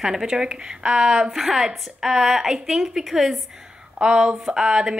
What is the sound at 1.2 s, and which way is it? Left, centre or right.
A woman's voice, centre.